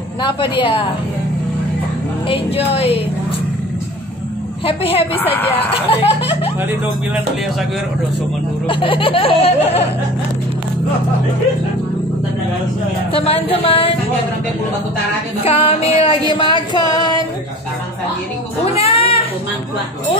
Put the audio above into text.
Napa dia? Enjoy. Happy-happy saja. Paling dong bilang lia saguer, udah so menurun. Teman-teman, kami lagi makan. Una.